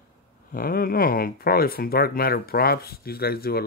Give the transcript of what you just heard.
I don't know. Probably from Dark Matter Props. These guys do a